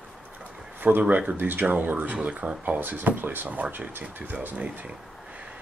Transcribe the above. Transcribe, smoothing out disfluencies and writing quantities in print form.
For the record, these general orders were the current policies in place on March 18, 2018.